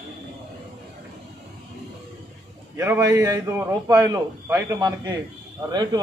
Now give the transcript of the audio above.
25 రూపాయలు బయట మనకి రేటు.